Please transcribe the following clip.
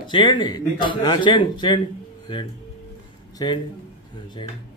చేయండి, చేయండి, చేయండి, చేయండి, చేయండి, చేయండి.